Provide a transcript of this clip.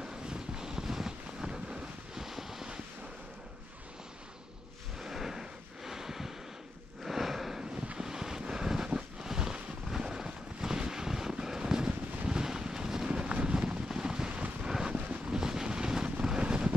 (no speech)